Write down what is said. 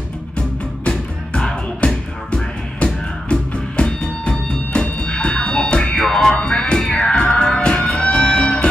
I will be her man. I will be your man.